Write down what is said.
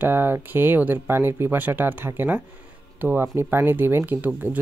খেয়ে ওদের পানির পিপাসাটা আর থাকে না। তো আপনি পানি দিবেন, কিন্তু।